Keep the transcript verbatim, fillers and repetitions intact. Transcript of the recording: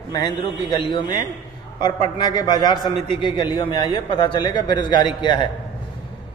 महेंद्रू की गलियों में और पटना के बाजार समिति की गलियों में आइए, पता चलेगा बेरोजगारी क्या है।